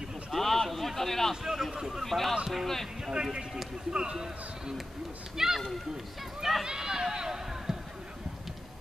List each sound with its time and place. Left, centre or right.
0.3 s a sound: centre
1.3 s a man's voice: centre
2.0 s speech: centre
3.1 s a man's voice: centre
6.6 s speech: centre